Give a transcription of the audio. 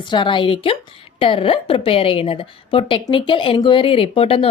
ആയിരിക്കും ടെർ പ്രിപ്പയർ ചെയ്യുന്നത്. അപ്പോൾ technical enquiry report എന്ന്